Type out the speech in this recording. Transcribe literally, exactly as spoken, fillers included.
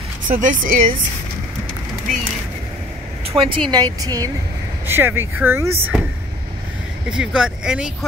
So this is the twenty nineteen Chevy Cruze. If you've got any questions,